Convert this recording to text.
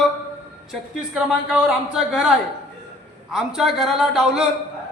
36 क्रमांकावर आमचं घर आहे. आमच्या घराला डावलून.